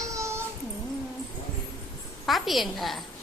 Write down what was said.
பாப்பி எங்க?